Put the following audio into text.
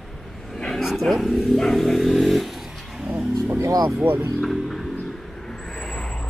Estranho. Alguém lavou ali.